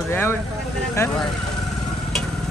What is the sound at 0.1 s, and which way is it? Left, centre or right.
Speech, centre.